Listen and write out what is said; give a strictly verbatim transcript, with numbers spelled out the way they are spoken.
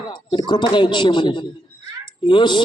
మీరు కృప దయచేయమని యేసు.